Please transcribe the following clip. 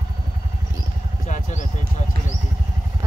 चाचा रहते हैं, चाची रहती है।